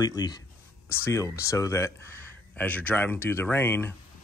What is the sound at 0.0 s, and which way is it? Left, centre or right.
Speech, centre.